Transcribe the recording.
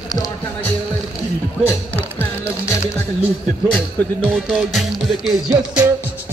Start trying to get a little kitty to go. Six man looking at me like I lose control. Cause you know it's all you with the case. Yes, sir.